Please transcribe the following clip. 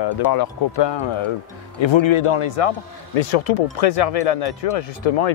de voir leurs copains évoluer dans les arbres, mais surtout pour préserver la nature et justement.